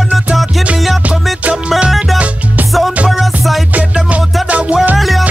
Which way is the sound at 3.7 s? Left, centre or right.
Right.